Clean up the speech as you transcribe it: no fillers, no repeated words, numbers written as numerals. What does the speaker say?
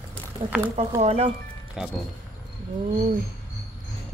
ปลาเข็งปลาค่อเนาะ ครับผม โอ้ย